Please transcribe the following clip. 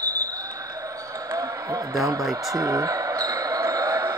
Down by 2.